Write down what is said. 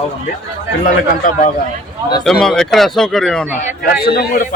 బాగుంది, పిల్లలకంతా బాగా. ఏమ్మా, ఎక్కడ అసౌకర్యం ఏమన్నా? దర్శనం కూడా.